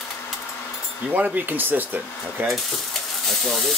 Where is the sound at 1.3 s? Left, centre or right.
Right.